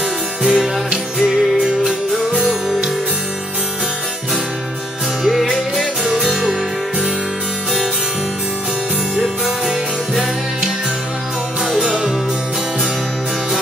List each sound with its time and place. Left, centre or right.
0.4 s music: right
5.2 s music: centre